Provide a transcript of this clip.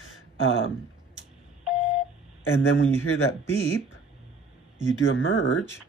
And then when you hear that beep, you do a merge.